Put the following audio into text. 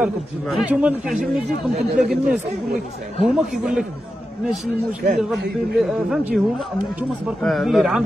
أنتم اللي كيعجبني فيكم كتلاقي الناس كيقول لك هما كيقول لك ماشي مشكل ربي، فهمتي؟ هما أنتم صبركم كبير.